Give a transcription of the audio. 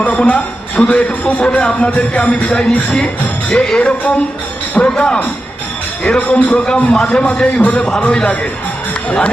না, শুধু এটুকু বলে আপনাদেরকে আমি বিদায় নিচ্ছি যে এরকম প্রোগ্রাম মাঝে মাঝেই হলে ভালোই লাগে।